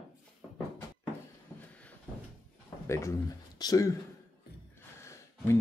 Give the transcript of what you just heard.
Bedroom 2.